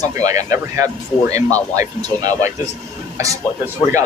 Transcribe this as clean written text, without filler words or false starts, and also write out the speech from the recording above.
Something like I never had before in my life until now. Like this, I swear to God.